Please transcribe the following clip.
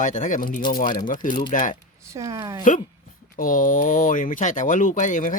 แต่ถ้าเกิดบางทีงอยๆแต่มันก็คือรูปได้ ใช่ ฮึบโอ้ยังไม่ใช่แต่ว่ารูปก็ยังไม่ค่อย